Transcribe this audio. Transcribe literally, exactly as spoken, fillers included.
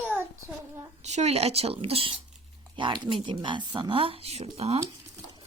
Şöyle açalım, dur. Yardım edeyim ben sana. Şuradan.